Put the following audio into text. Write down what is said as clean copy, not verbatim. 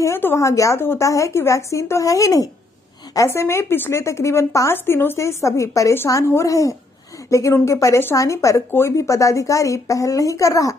हैं तो वहां ज्ञात होता है कि वैक्सीन तो है ही नहीं। ऐसे में पिछले तकरीबन 5 दिनों से सभी परेशान हो रहे हैं, लेकिन उनके परेशानी पर कोई भी पदाधिकारी पहल नहीं कर रहा।